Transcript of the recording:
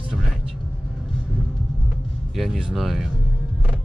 Представляете? Я не знаю.